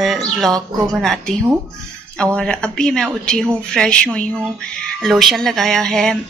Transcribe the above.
Vlog को बनाती हूँ। और अभी मैं उठी हूँ, फ्रेश हुई हूँ, लोशन लगाया है।